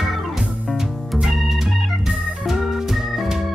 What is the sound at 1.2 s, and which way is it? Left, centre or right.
Organ, centre.